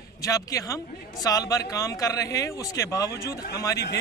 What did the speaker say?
जबकि हम साल भर काम कर रहे हैं, उसके बावजूद हमारी।